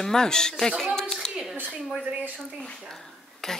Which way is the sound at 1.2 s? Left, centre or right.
Centre.